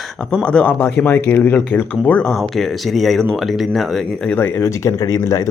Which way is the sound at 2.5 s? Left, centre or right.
Centre.